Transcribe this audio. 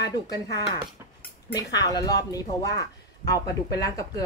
ลาดุกกันค่ะ ไม่คาวแล้วรอบนี้เพราะว่าเอาปลาดุกไปล้างกับเกลือ